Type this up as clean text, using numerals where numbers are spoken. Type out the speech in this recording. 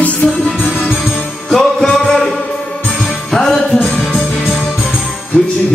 心に晴れた。唇。